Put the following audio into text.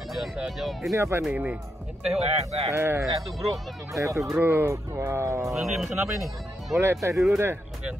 Biasa aja, Om. Ini apa nih ini? Teh, Om. Teh tubruk. Teh tubruk. Wow. Ini pesan apa ini? Boleh teh dulu deh. Oke.